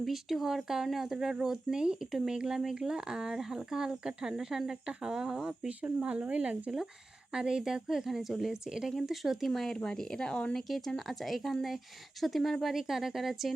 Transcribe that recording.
বৃষ্টি হওয়ার কারণে অতটা রোদ নেই, একটু মেঘলা মেঘলা আর হালকা হালকা ঠান্ডা ঠান্ডা একটা হাওয়া হাওয়া, ভীষণ ভালোই লাগছিলো। আর এই দেখো এখানে চলে এসেছি, এটা কিন্তু সতী মায়ের বাড়ি। এটা অনেকেই জানো। আচ্ছা, এখানে সতী মায়ের বাড়ি কারা কারা চেন?